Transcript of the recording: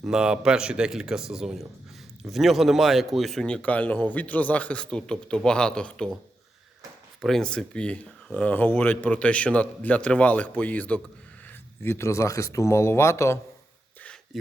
На перші декілька сезонів. В нього немає якогось унікального вітрозахисту, тобто багато хто, в принципі, говорять про те, що для тривалих поїздок вітрозахисту маловато. І